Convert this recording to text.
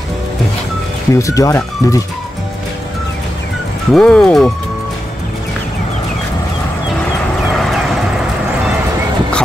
วิวสุดยอดอะดูดิ โว้